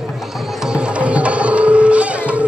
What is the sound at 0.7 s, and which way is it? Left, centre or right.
Music, centre.